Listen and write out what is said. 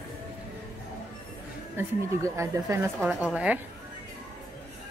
Nah, sini juga ada Venus oleh-oleh.